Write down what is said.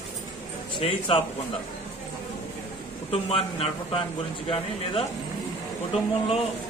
చేయి చాపకుండా కుటుంబాన్ని నడపటానికి గురించి కానీ లేదా కుటుంబంలో.